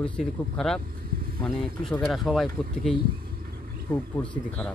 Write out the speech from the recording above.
পরিস্থিতি খুব খারাপ, মানে কৃষকেরা সবাই প্রত্যেকেই খুব পরিস্থিতি খারাপ।